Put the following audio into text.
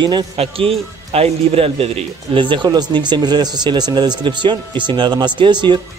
Aquí hay libre albedrío. Les dejo los links de mis redes sociales en la descripción y sin nada más que decir,